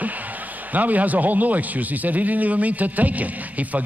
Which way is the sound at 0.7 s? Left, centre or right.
Right.